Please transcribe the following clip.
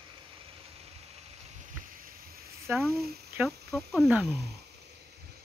쌍겹 벚꽃나무.